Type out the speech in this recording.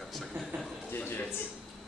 Digits.